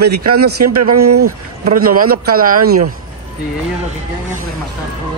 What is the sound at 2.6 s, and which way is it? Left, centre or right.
Speech, right.